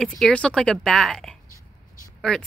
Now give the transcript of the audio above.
Its ears look like a bat. Or its